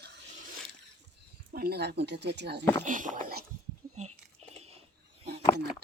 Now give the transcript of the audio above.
മണ്ണ് മുറ്റത്ത് വെച്ച് കളഞ്ഞിട്ട്.